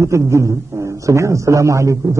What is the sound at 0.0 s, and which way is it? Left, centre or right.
A man's voice, right.